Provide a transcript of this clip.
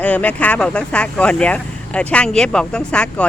แม่ค้าบอกต้องซักก่อนเดี๋ยวช่างเย็บบอกต้องซักก่อน